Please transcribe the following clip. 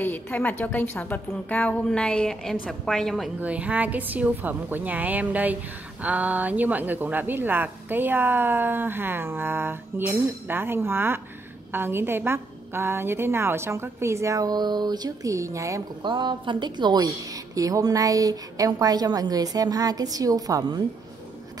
Thay mặt cho kênh Sản vật vùng cao, hôm nay em sẽ quay cho mọi người hai cái siêu phẩm của nhà em đây. Như mọi người cũng đã biết là cái hàng nghiến đá Thanh Hóa, nghiến Tây Bắc như thế nào ở trong các video trước thì nhà em cũng có phân tích rồi. Thì hôm nay em quay cho mọi người xem hai cái siêu phẩm.